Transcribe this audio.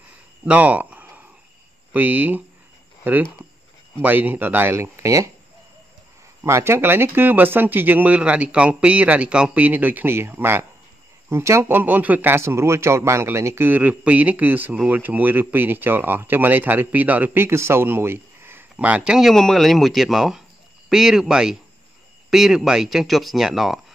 ដក2ឬ3នេះដដែលឃើញទេបាទអញ្ចឹងកន្លែងនេះគឺបើសិនជាយើងមើលរ៉ាឌីកង់2រ៉ាឌីកង់2នេះដូចគ្នាបាទអញ្ចឹងបងប្អូនធ្វើការសម្រួលចូលបានកន្លែងនេះគឺឫស2នេះគឺសម្រួលជាមួយឫស2នេះចូលអស់អញ្ចឹងមានន័យថាឫស2ដកឫស2គឺ0 1បាទអញ្ចឹងយើងមកមើលកន្លែងនេះមួយទៀតមក2ឬ3 2ឬ3អញ្ចឹងជាប់សញ្ញាដក។